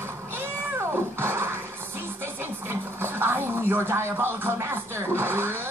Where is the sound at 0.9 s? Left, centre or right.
Right.